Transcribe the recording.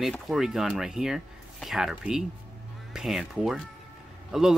A Porygon right here, Caterpie, Panpour, Alola